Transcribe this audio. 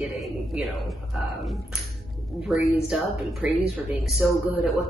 Getting, raised up and praised for being so good at what